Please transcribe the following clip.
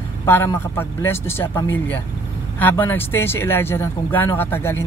para makapag-bless do sa pamilya. Habang nagstay si Elijah doon, kung gaano katagal.